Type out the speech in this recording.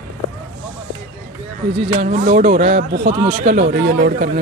ये जी जानवर लोड हो रहा है, बहुत मुश्किल हो रही है लोड करने।